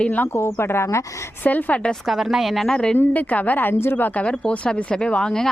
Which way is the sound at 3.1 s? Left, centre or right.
Left.